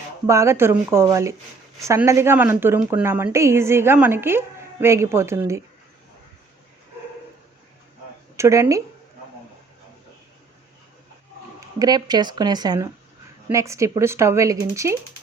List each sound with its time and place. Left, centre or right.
0.3 s a woman's voice: centre
8.4 s a woman's voice: centre
11.8 s a woman's voice: centre